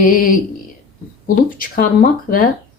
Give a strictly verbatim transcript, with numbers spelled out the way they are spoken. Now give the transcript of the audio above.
Bulup çıkarmak ve